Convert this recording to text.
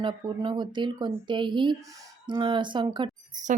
पूर्ण होतील. कोणत्याही संकट.